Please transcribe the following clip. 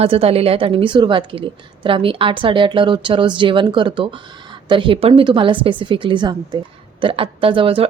वाजत आलेले आहेत आणि मी सुरुवात केली. तर आम्ही 8-8:30ला रोजच्या रोज जेवण करतो, तर हे पण मी तुम्हाला स्पेसिफिकली सांगते. तर आत्ता जवळजवळ.